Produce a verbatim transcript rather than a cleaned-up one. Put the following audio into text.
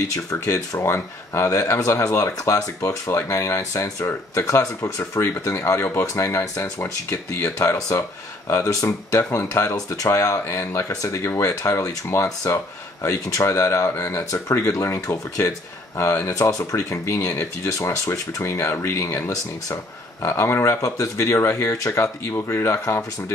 Feature for kids, for one. Uh, that Amazon has a lot of classic books for like ninety-nine cents, or the classic books are free, but then the audiobooks ninety-nine cents once you get the uh, title. So uh, there's some definite titles to try out, and like I said, they give away a title each month, so uh, you can try that out, and it's a pretty good learning tool for kids. Uh, and it's also pretty convenient if you just want to switch between uh, reading and listening. So uh, I'm gonna wrap up this video right here. Check out the ebook reader dot com for some additional